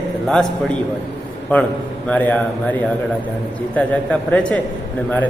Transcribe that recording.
લાશ પડી હોય, પણ મારે આ મારી આગળ આ જાણે જીતા જાગતા ફરે છે અને મારે.